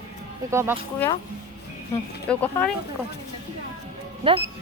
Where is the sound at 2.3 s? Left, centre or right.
Centre.